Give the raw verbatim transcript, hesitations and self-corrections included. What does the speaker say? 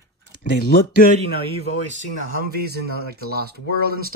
They look good. You know, you've always seen the Humvees in the, like the Lost World and stuff.